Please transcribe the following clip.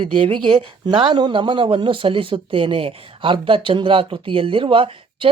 ದೇವಿಗೆ ನಾನು ನಮನವನ್ನು ಸಲ್ಲಿಸುತ್ತೇನೆ. ಅರ್ಧ ಚಂದ್ರಾಕೃತಿಯಲ್ಲಿರುವ.